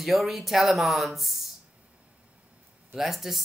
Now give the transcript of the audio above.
Youri Tielemans. Leicester.